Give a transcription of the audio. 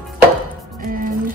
And